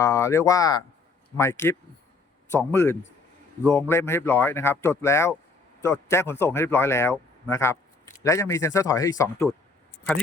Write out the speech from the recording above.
เรียกว่าใหม่กริบ20,000ลงเล่มให้เรียบร้อยนะครับ จดแล้วจดแจ้งขนส่งให้เรียบร้อยแล้วนะครับ และยังมีเซ็นเซอร์ถอยให้อีก 2 จุด คันนี้